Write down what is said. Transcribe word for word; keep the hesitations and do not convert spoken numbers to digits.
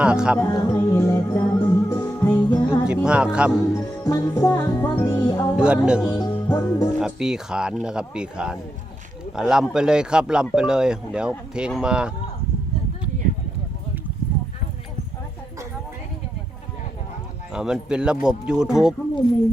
ค่ำ ขึ้นสิบห้าค่ำ เดือนหนึ่ง อ่าปีขานนะครับ ปีขาน อ่าลำไปเลยครับลำไปเลย เดี๋ยวเพลงมา อ่ามันเป็นระบบ YouTube